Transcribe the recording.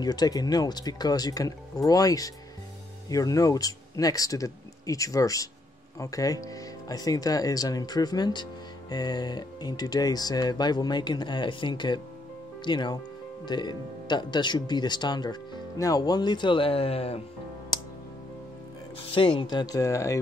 You're taking notes because you can write your notes next to each verse. Okay, I think that is an improvement in today's Bible making. I think you know, that should be the standard. Now, one little thing that I